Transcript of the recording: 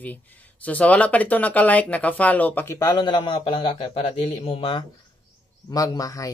So sa wala pa dito naka-like, naka-follow, paki-follow na lang mga palangga kay para dili mo magmahay.